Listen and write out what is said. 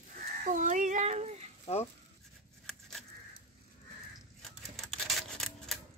پاییزم. ها؟